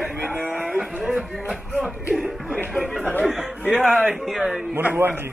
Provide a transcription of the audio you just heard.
Yayi, yayi. Muli bwanji?